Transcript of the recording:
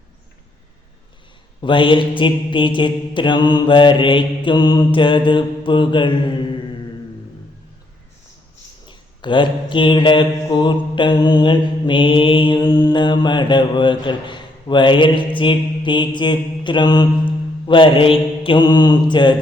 വയൽ ചിട്ടി ചിത്രം വരയ്ക്കും ചതുപ്പുകൾ, കർക്കിടക്കൂട്ടങ്ങൾ മേയുന്ന മടവകൾ, വയൽ ചിട്ടി ചിത്രം വരയ്ക്കും.